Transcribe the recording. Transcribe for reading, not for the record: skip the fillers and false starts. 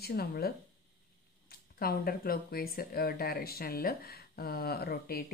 നമ്മൾ counter clock vice ഡയറക്ഷനിൽ rotate.